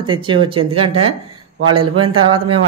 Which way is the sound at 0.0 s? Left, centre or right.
Centre.